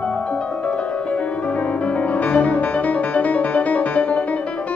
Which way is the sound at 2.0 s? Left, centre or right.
Left.